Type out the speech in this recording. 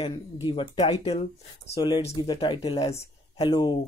Can give a title. So let's give the title as hello.